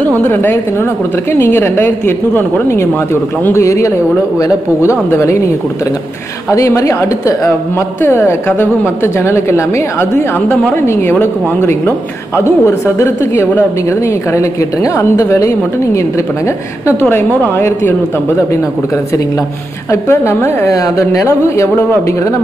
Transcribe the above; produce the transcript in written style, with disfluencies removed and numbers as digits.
வந்து 2500 நான் கொடுத்துருக்கேன். நீங்கள் 2800 கூட நீங்கள் மாற்றி கொடுக்கலாம். உங்கள் ஏரியாவில் எவ்வளோ விலை போகுதோ அந்த விலையை நீங்கள் கொடுத்துருங்க. அதே மாதிரி அடுத்த மற்ற கதவு மற்ற ஜன்னலுக்கு எல்லாமே அது அந்த மரம் நீங்கள் எவ்வளோக்கு வாங்குறீங்களோ அதுவும் ஒரு சதுரத்துக்கு எவ்வளோ அப்படிங்கிறத நீங்கள் கடையில் கேட்டுருங்க. அந்த விலையை மட்டும் நீங்கள் என்ட்ரி பண்ணுங்க. நான் தோராயமாக ஒரு 1750 அப்படின்னு நான் கொடுக்குறேன். சரிங்களா? இப்போ நம்ம அந்த நிலவு எவ்வளவு அப்படிங்கிறத நம்ம